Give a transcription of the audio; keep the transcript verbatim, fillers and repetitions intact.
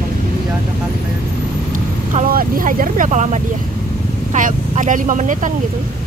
Sepuluh ya ada kali kayaknya. Kalau dihajar berapa lama dia? Kayak ada lima menitan gitu.